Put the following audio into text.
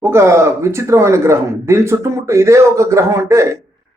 ఒక విచిత్రమైన గ్రహం. దీని చుట్టుముట్టు ఇదే ఒక గ్రహం అంటే.